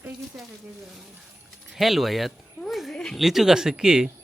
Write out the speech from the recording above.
Hello আয়াত, লিচু গাছে কি?